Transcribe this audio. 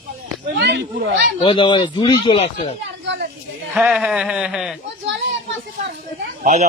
ও দেখো, জুড়ি চলে আসছে। হ্যাঁ হ্যাঁ হ্যাঁ হ্যাঁ।